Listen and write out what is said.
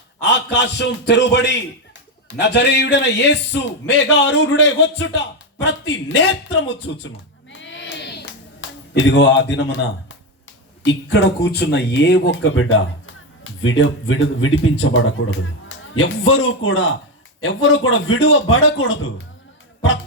ఆకాశం తెరువబడి నజరేయుడైన యేసు మేఘారూఢుడై వచ్చుట ప్రతి నేత్రము చూచును. ఇదిగో ఆ దినమున ఇక్కడ కూర్చున్న ఏ ఒక్క బిడ్డ విడిపించబడకూడదు. ఎవ్వరూ కూడా విడువబడకూడదు.